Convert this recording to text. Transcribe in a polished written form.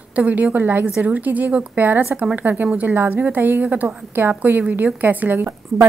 तो वीडियो को लाइक ज़रूर कीजिएगा, प्यारा सा कमेंट करके मुझे लाजमी बताइएगा तो कि आपको ये वीडियो कैसी लगी।